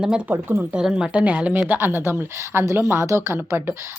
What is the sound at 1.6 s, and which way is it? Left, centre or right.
A woman's voice, right.